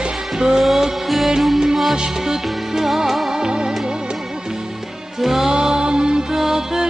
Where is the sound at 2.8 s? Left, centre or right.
Centre.